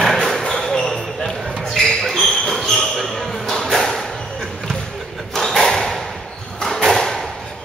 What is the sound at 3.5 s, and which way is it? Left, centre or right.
Music, centre.